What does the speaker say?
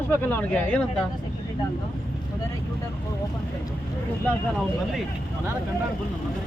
ಬೇಕಲ್ಲ ಅವನಿಗೆ ಏನಂತ? ಇಲ್ಲ ಸರ್, ಅವ್ನು ಬರ್ಲಿ, ಅವನಾರ ಕಂಡಾಡ ಬರ್ಲಿ.